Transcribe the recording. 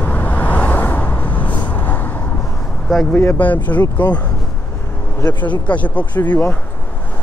Tak wyjebałem przerzutką, że przerzutka się pokrzywiła.